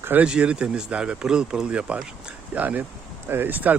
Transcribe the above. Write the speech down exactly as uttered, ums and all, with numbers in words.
Karaciğeri temizler ve pırıl pırıl yapar. Yani e, ister